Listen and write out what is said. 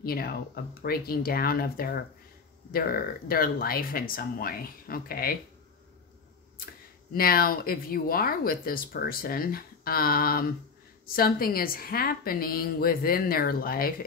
you know, a breaking down of their life in some way, okay? Now, if you are with this person, something is happening within their life.